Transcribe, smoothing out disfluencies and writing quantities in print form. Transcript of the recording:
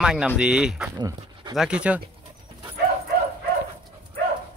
Anh làm gì? Ừ, ra kia chơi.